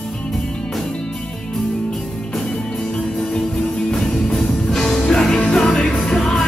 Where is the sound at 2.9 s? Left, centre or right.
Centre.